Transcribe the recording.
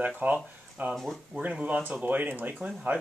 That call. We're going to move on to Lloyd in Lakeland. Hi,